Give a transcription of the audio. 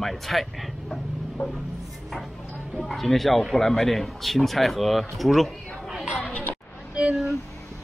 买菜。今天下午过来买点青菜和猪肉。